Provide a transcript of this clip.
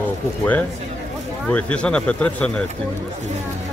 ΚΚΕ βοηθήσαν, απετρέψανε την